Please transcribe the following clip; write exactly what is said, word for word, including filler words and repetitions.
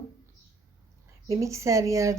Ve mikser yardımıyla.